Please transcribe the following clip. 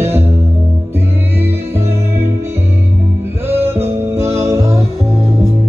Desert me, love of my life.